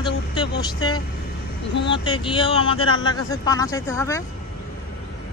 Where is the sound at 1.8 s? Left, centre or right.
Centre.